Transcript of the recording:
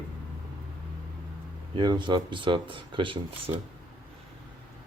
Yarım saat, bir saat kaşıntısı.